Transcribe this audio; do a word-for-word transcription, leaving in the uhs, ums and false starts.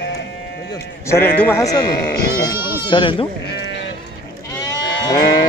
شاري عندهم حسن؟ شاري عندهم؟